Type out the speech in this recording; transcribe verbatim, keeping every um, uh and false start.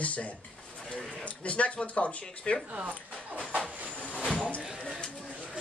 Sad. This next one's called Shakespeare. Oh.